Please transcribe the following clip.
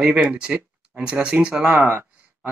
நிறையவே இருந்துச்சு. அண்ட் சில சீன்ஸ் எல்லாம்.